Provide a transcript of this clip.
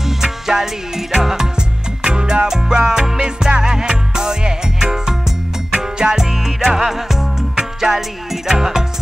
Jah lead us to the promised land. Oh yes. Jah lead us, Jah lead us.